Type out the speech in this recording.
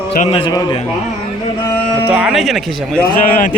चांदण्याच्या बावली. तो आणायचे ना खिशामध्ये.